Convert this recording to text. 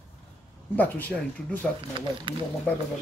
Nígbà tó ṣe, I introduce her to my wife. Mo ní ọmọ báyìí báyìí.